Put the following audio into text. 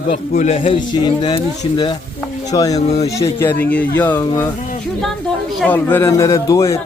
Bak böyle her şeyinden içinde çayını, şekerini, yağını Şuradan dolmuşa al, verenlere dua et.